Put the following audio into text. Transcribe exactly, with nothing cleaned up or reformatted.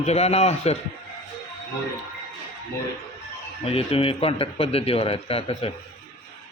तुमचं काय नाव आहे सर? मोरे, मोरे. म्हणजे तुम्ही कॉन्ट्रॅक्ट पद्धतीवर आहेत का कसं?